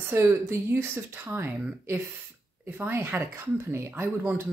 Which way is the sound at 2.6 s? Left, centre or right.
Right.